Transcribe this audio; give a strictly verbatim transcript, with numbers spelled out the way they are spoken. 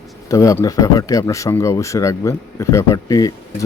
তবে আপনার পেপারটি আপনার সঙ্গে অবশ্যই রাখবেন। এই পেপারটি।